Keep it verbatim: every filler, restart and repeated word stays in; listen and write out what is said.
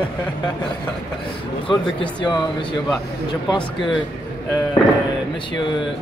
Drôle de question, monsieur Ba. Je pense que euh, monsieur.